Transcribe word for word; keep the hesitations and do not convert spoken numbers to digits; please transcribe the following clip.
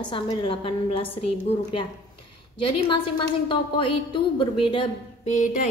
Sampai delapan belas ribu rupiah. Jadi masing-masing toko itu berbeda-beda.